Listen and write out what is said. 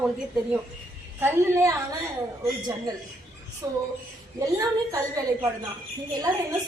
உங்களுக்கே தெரியும், கல்லுலே ஆன ஒரு ஜன்னல். ஸோ எல்லாமே கல் வேலைப்பாடு தான். நீங்க எல்லாரும் என்ன